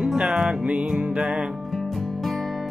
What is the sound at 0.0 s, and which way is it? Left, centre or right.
Music, centre.